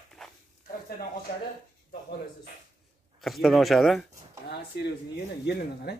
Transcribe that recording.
40 tadan oshadi, xudo xohlasa. 40 tadan oshadi. Ha, серьезно, yelini qarang.